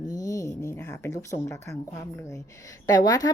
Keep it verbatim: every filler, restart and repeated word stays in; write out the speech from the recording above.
นี่นี่นะคะ เป็นรูปทรงระฆังคว่ำเลย แต่ว่าถ้า